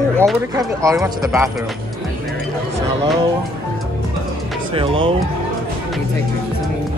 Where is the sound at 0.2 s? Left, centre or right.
Centre.